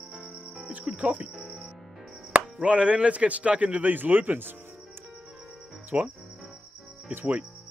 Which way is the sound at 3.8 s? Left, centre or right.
Right.